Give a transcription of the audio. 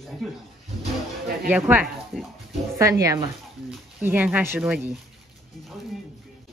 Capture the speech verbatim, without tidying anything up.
也快，三天吧，一天看十多集。